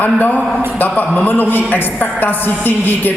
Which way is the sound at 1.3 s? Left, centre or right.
Left.